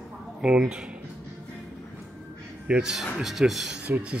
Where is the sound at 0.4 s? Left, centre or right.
Centre.